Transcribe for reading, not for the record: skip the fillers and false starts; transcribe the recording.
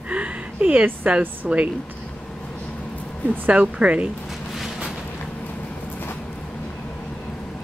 He is so sweet and so pretty.